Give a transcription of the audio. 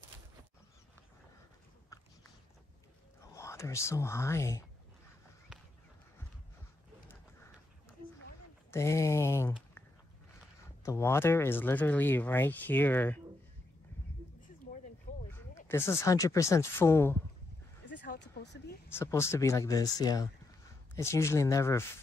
The water is so high. Dang. The water is literally right here. This is more than full, isn't it? This is 100% full. Is this how it's supposed to be? It's supposed to be like this, yeah. It's usually never